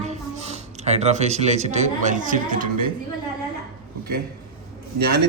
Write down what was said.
Hydra facial വെച്ചിട്ട് വലിച്ചെടുത്തിട്ടുണ്ട്. Okay, ഞാൻ.